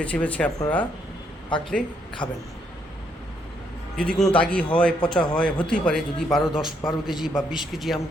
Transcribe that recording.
বেছে বেছে আপনারা পাকলে খাবেন। যদি কোনো দাগি হয়, পচা হয়, হতেই পারে। যদি 10-12 কেজি বা 20 কেজি আম।